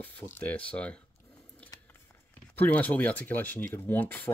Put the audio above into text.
Foot there, so pretty much all the articulation you could want from.